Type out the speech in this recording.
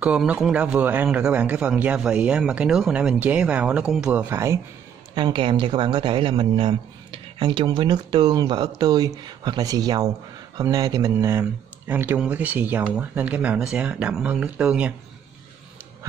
Cơm nó cũng đã vừa ăn rồi các bạn, cái phần gia vị á, mà cái nước hồi nãy mình chế vào nó cũng vừa phải. Ăn kèm thì các bạn có thể là mình ăn chung với nước tương và ớt tươi hoặc là xì dầu. Hôm nay thì mình ăn chung với cái xì dầu á, nên cái màu nó sẽ đậm hơn nước tương nha.